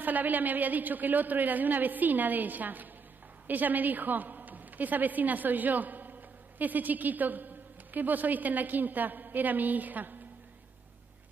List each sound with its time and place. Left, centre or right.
0.0 s a woman's voice: right